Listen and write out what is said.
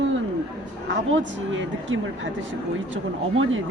아버지의 느낌을 받으시고 이쪽은 어머니의.